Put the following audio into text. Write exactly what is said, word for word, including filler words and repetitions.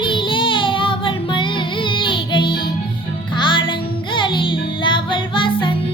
அவள் மல்லிகை, காலங்களில் அவள் வசந்த.